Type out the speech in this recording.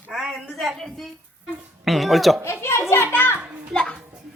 ഒളിച്ചോ.